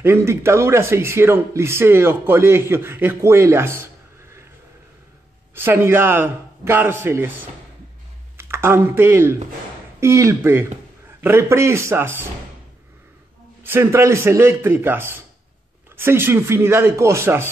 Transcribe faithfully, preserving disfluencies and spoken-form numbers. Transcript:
En dictadura se hicieron liceos, colegios, escuelas, sanidad, cárceles, Antel, I L P E, represas, centrales eléctricas. Se hizo infinidad de cosas.